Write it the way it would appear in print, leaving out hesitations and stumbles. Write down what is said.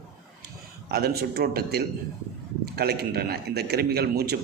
அதன் சுற்றோட்டத்தில் கலக்கின்றன. இந்த கிருமிகள் மூச்சு.